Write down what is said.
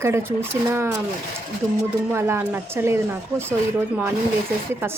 ఎక్కడ చూసినా దుమ్ము దుమ్ము, అలా నచ్చలేదు నాకు. సో ఈరోజు మార్నింగ్ వేసేసి ఫస్ట్.